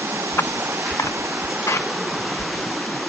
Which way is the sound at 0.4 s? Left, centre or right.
Left.